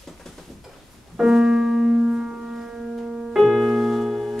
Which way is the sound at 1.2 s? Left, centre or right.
Centre.